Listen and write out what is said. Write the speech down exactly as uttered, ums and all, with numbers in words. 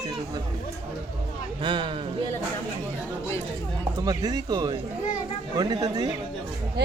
হ্যাঁ, তোমার দিদি কই? অর্ণিতা দি।